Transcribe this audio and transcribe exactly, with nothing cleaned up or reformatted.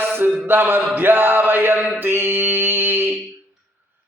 சித்தமத்யாபயந்தி.